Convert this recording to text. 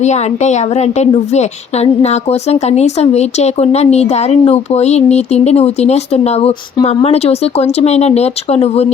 అంటే ఎవరంటే నువ్వే. నా కోసం కనీసం వెయిట్ చేయకుండా నీ దారిని నువ్వు పోయి నీ తిండి నువ్వు తినేస్తున్నావు. మా అమ్మను చూసి కొంచెమైనా నేర్చుకో నువ్వు.